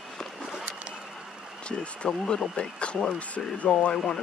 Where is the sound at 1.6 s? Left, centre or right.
Left.